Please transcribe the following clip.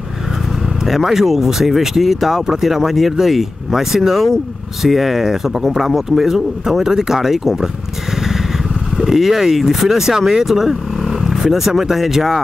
É mais jogo você investir e tal para tirar mais dinheiro daí. Mas se não, se é só para comprar a moto mesmo, então entra de cara aí e compra. E aí, de financiamento, né? Financiamento a gente já.